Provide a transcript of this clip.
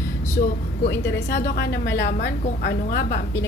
So, kung interesado ka na malaman kung ano nga ba ang